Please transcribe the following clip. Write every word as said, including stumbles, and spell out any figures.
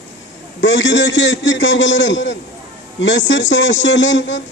Bölgedeki etnik kavgaların, mezhep savaşlarının.